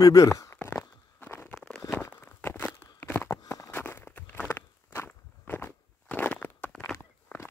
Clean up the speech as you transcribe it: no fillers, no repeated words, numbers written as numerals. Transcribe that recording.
Бер.